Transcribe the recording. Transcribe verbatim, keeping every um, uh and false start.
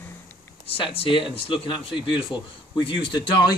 Sets here and it's looking absolutely beautiful. We've used a die.